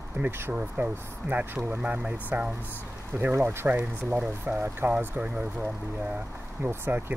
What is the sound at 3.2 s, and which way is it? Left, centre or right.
Speech, right.